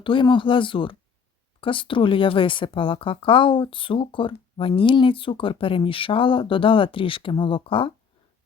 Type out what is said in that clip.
Готуємо глазур. В каструлю я висипала какао, цукор, ванільний цукор, перемішала, додала трішки молока.